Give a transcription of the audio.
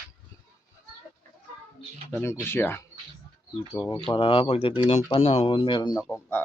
Tanim ko siya dito para pagdating ng panahon meron akong.